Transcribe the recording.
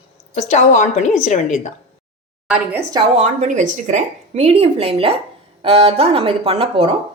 இப்போ stove on பண்ணி வச்சிட வேண்டியது தான். பாருங்க, ஸ்டவ் ஆன் பண்ணி வச்சுருக்கிறேன். மீடியம் ஃப்ளேமில் தான் நம்ம இது பண்ண போகிறோம்.